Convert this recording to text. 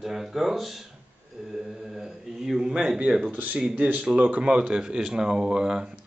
There it goes. You may be able to see this locomotive is now